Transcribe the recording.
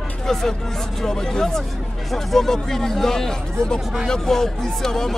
Twese ku isi turi abagenzi, tugomba kwirinda, tugomba kumenya ko aho ku isi habaho.